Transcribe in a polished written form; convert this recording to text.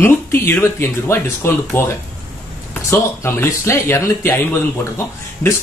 125 ரூபாய் டிஸ்கவுண்ட் போக. ஸோ நம்ம லிஸ்ட்ல 250 போட்டிருக்கோம்.